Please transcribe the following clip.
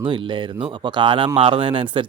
ഇല്ലായിരുന്നു. അപ്പോൾ കാലം മാറുന്നതിനനുസരിച്ച്.